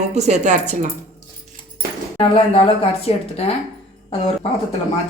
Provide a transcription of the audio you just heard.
உப்பு சேர்த்து அரைச்சிடலாம். நல்லா இந்த அளவுக்கு அரைச்சி எடுத்துட்டேன். அது ஒரு பாத்திரத்தில் மாற்றி.